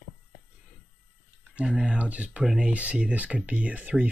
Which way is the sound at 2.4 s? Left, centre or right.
Centre.